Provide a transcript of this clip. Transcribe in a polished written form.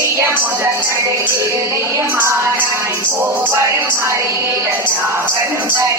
முதல் நடு இறுதியுமானாய் மூவரும் அறிகிலர் யாவரும்.